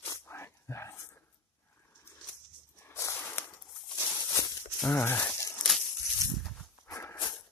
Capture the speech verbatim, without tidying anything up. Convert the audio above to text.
Like that. All right.